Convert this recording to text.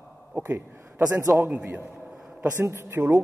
Okay, das entsorgen wir. Das sind Theologen.